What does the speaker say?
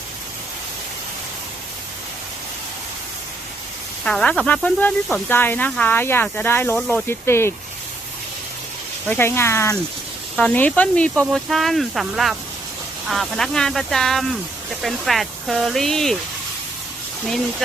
ค่ะและสำหรับเพื่อนๆที่สนใจนะคะ อยากจะได้รถโลจิสติก ไว้ใช้งาน ตอนนี้เปิ้ลมีโปรโมชั่นสำหรับ พนักงานประจำจะเป็นแฟลชเคอรี่ นินจ